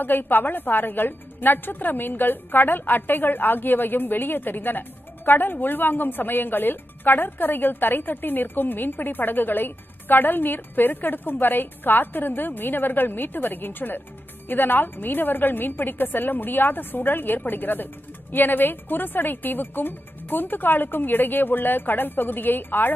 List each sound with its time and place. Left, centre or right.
0.0 s a woman's voice: left